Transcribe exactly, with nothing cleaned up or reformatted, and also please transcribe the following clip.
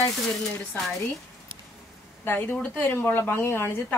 ആയിട്ട് വരുന്ന ഒരു സാരി. ഇത് ഉടുത്ത് വരുമ്പോഴുള്ള ഭംഗി കാണിച്ച്.